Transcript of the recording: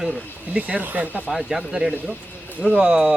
ಇಲ್ಲಿಗೆ ಸೇರುತ್ತೆ ಅಂತ ಜಾಗದವ್ರು ಹೇಳಿದ್ರು. ಇವರು.